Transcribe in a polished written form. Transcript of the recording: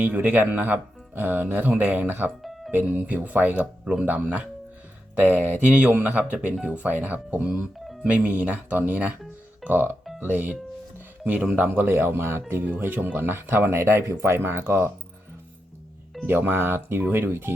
มีอยู่ด้วยกันนะครับเนื้อทองแดงนะครับ เป็นผิวไฟกับลมดำนะ แต่ที่นิยมนะครับจะเป็นผิวไฟนะครับ ผมไม่มีนะตอนนี้นะ ก็เลย มีลมดำก็เลยเอามารีวิวให้ชมก่อนนะ ถ้าวันไหนได้ผิวไฟมาก็ เดี๋ยวมารีวิวให้ดูอีกที